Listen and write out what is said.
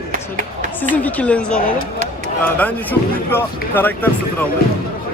Sizin fikirlerinizi alalım. Ya bence çok büyük bir karakter satın aldık.